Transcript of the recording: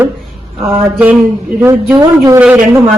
June July 2 മാസം.